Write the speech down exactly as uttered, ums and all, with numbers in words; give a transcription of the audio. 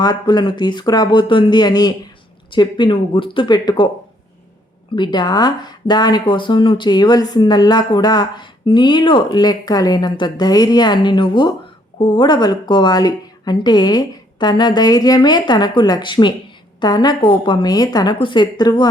మార్పులను తీసుకురాబోతుంది అని చెప్పి నువ్వు గుర్తు పెట్టుకో బిడ్డ. దానికోసం నువ్వు చేయవలసిందల్లా కూడా నీలో లెక్కలేనంత ధైర్యాన్ని నువ్వు కూడబలుక్కోవాలి. అంటే తన ధైర్యమే తనకు లక్ష్మి, తన కోపమే తనకు శత్రువు.